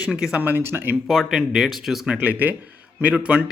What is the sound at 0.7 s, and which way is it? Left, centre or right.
Speech, right.